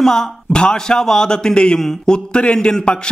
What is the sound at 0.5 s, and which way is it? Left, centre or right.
A man's voice, left.